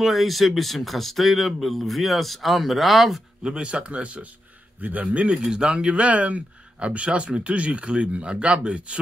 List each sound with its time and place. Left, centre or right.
0.0 s speech: centre
3.4 s speech: centre